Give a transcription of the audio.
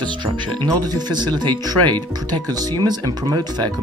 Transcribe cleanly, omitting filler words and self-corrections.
Infrastructure in order to facilitate trade, protect consumers and promote fair